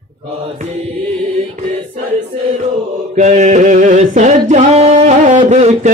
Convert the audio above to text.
गाजी के सर से रोकर सज्जाद।